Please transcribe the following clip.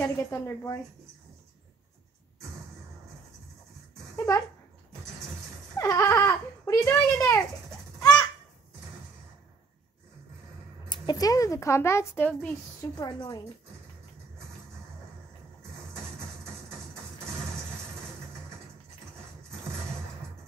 Gotta get Thundered, boy. Hey, bud. What are you doing in there? Ah! If they had the combats, that would be super annoying.